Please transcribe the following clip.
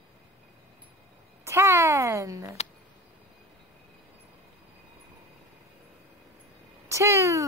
10, 2.